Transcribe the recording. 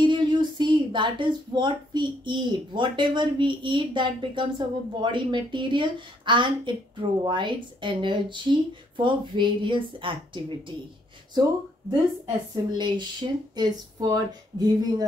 You see, that is what we eat. Whatever we eat, that becomes our body material and it provides energy for various activity. So this assimilation is for giving